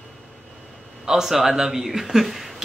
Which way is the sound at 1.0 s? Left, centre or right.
Centre.